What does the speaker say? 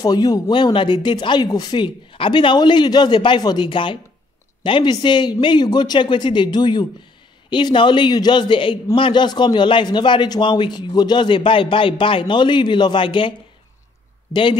For you when una dey date, how you go feel? Abi na only you just dey buy for the guy? Na him be say make you go check wetin dey do you. If na only you just dey, man just come your life, never reach 1 week, you go just dey buy, buy, buy. Na only you be lover girl. Then.